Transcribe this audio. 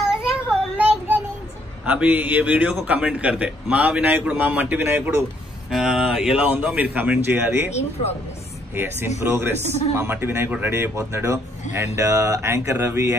Homemade Ganesh. అభి ఏ వీడియోకు comment కడితే మా వినాయకుడు, మా మట్టి వినాయకుడు ఎలా ఉందో మీరు కమెంట్ చేయాలి. In progress. Yes, in progress. మా మట్టి వినాయకుడు రెడీ అయిపోతున్నాడు. And anchor Ravi.